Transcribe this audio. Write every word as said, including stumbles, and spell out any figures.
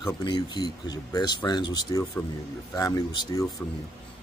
Company you keep, 'cause your best friends will steal from you. Your family will steal from you.